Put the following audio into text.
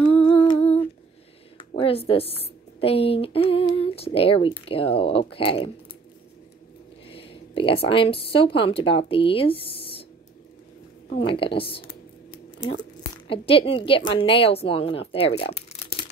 Where is this thing at? There we go. Okay. But yes, I am so pumped about these. Oh my goodness. Well, I didn't get my nails long enough. There we go.